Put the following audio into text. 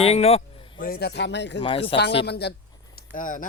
งเนาะ คือจะทำให้คือ ไม้ศักดิ์สิทธิ์ ฟังแล้วมันจะ